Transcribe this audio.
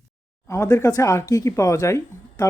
আমাদের কাছে আর কি কি পাওয়া যায় তার।